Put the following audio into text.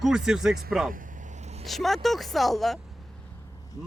Курсі всіх справ. Шматок сала.